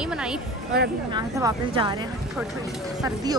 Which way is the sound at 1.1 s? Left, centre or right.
Centre.